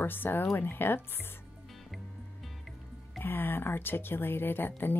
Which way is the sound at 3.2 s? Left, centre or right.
Left.